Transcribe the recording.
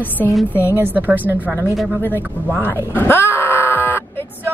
The same thing as the person in front of me. They're probably like, why? Ah! It's so